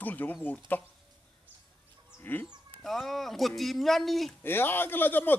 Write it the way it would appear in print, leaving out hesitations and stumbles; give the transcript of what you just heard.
Tugul chebo borto. Ngot imyoni. Kila chamo.